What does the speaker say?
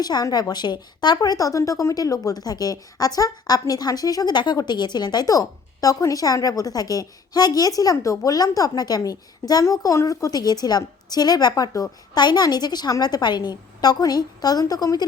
সায়ন রায় বসে। তারপরে তদন্ত কমিটির লোক বলতে থাকে, আচ্ছা আপনি ধানসিঁড়ির সঙ্গে দেখা করতে গিয়েছিলেন তাই তো? তখনই সায়ন রায় বলতে থাকে, হ্যাঁ গিয়েছিলাম তো, বললাম তো আপনাকে আমি যে আমি ওকে অনুরোধ করতে গিয়েছিলাম, ছেলের ব্যাপার তো, তাই না, নিজেকে সামলাতে পারিনি। তখনই তদন্ত কমিটির